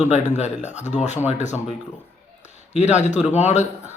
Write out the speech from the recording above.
എന്തുണ്ടായിട്ടും കാര്യമില്ല, അത് ദോഷമായിട്ടേ സംഭവിക്കുള്ളൂ. ഈ രാജ്യത്ത് ഒരുപാട്